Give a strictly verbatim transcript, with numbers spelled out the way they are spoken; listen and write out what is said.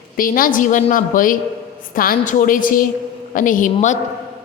તેના જીવનમાં ભય સ્થાન છોડે છે અને હિંમત.